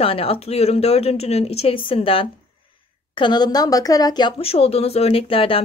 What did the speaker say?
Tane atlıyorum. Dördüncünün içerisinden kanalımdan bakarak yapmış olduğunuz örneklerden.